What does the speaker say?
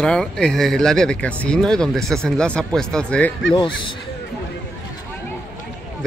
El área de casino y donde se hacen las apuestas de los.